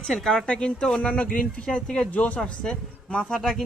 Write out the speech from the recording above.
দেখছেন কালারটা কিন্তু অন্যান্য গ্রিন ফিশার থেকে জোশ আসছে, মাথাটা।